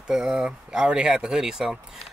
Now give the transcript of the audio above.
I already had the hoodie, so.